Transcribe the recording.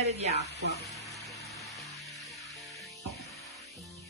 Di acqua.